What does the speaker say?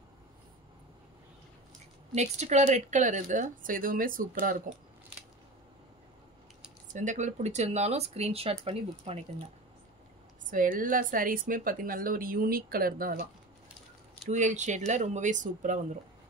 Next colour red colour இது. So இதுவுமே சூப்பராக இருக்கும். ஸோ எந்த கலர் பிடிச்சிருந்தாலும் ஸ்க்ரீன்ஷாட் பண்ணி புக் பண்ணிக்கோங்க. ஸோ எல்லா சாரீஸுமே பார்த்தீங்கன்னா நல்ல ஒரு யூனிக் கலர் தான். அதெல்லாம் 2L ஷேடில் ரொம்பவே சூப்பராக வந்துடும்.